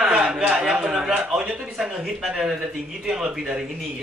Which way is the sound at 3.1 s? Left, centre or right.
Centre.